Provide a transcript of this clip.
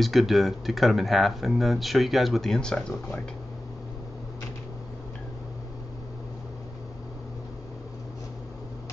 Good to cut them in half and show you guys what the insides look like.